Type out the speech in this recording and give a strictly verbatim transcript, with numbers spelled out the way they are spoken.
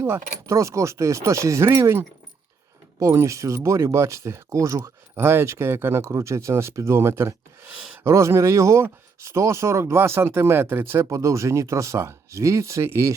Трос коштує сто шість гривень. Повністю в зборі, бачите, кожух, гаєчка, яка накручується на спідометр. Розміри його сто сорок два сантиметри. Це по довжині троса. Звідси і